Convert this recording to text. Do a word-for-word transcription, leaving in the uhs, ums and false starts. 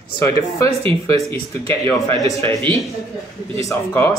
So the first thing first is to get your feathers ready, which is of course.